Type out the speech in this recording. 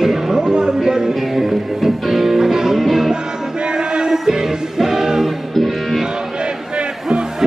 Hold on, everybody. I got a banana and a Dixie cup.